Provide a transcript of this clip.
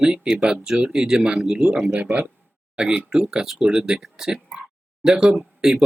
এই বাহ্যর এই যে মানগুলো আমরা এবার আগে একটু কাজ করে দেখছি। দেখো, এই।